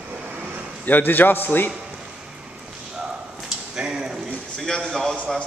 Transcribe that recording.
Yo, did y'all sleep? Damn, so y'all did all this last